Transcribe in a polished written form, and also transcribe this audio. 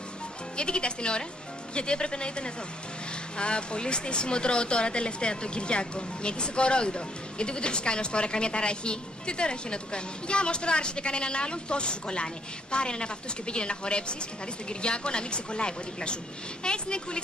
Γιατί κοιτάς την ώρα; Γιατί έπρεπε να ήταν εδώ. Α, πολύ στήσιμο τρώω τώρα τελευταία από τον Κυριάκο. Γιατί είσαι κορόιδο. Γιατί δεν τους κάνεις τώρα καμιά ταραχή; Τι ταραχή να του κάνω; Για μοστράρισε και κανέναν άλλον, τόσο σου κολλάνε. Πάρε έναν από αυτούς και πήγαινε να χορέψεις και θα δεις τον Κυριάκο να μην ξεκολλάει από δίπλα σου. Έτσι είναι, κουλή.